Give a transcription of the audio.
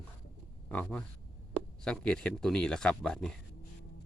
เอามา สังเกตเห็นตัวนี้แหละครับบัดนี้